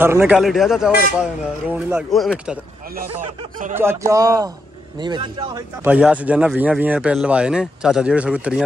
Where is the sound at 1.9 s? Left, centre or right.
Centre.